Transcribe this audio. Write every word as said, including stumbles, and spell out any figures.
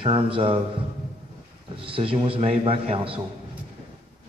Terms of a decision was made by council.